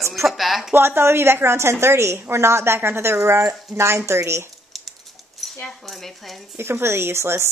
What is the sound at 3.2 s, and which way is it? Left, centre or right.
A woman's voice, right.